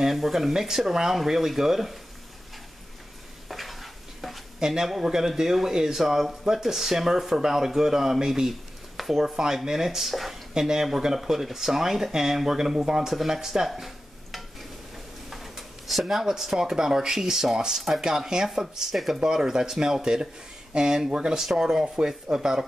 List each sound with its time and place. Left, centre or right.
0.0 s speech: centre
3.4 s stir: centre
4.6 s speech: centre
13.1 s stir: centre
15.2 s speech: centre